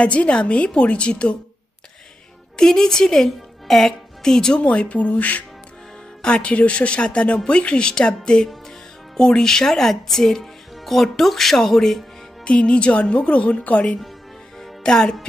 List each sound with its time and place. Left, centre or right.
0.0 s a woman's voice: left
2.5 s a woman's voice: left
4.2 s speech: left
4.6 s a woman's voice: left
6.4 s speech: left
8.6 s music: centre
9.4 s speech: centre
12.4 s speech: left
14.8 s speech: left